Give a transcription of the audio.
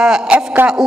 FKU.